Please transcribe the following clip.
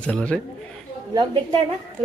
चला रे. ब्लॉग देखताय ना?